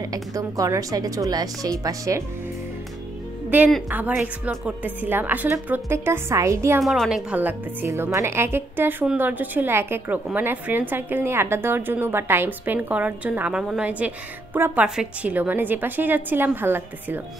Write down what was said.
একদম কর্নার সাইডে চলে আসছে এই পাশের। দেন আবার এক্সপ্লোর করতেছিলাম। আসলে প্রত্যেকটা সাইডই আমার অনেক ভালো লাগতেছিল, মানে এক একটা সৌন্দর্য ছিল এক এক রকম। মানে ফ্রেন্ড সার্কেল নিয়ে আড্ডা দেওয়ার জন্য বা টাইম স্পেন্ড করার জন্য আমার মনে হয় যে পুরো পারফেক্ট ছিল, মানে যে পাশেই যাচ্ছিলাম ভালো লাগতেছিল।